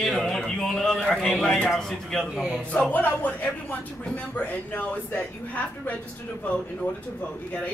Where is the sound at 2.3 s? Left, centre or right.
Centre.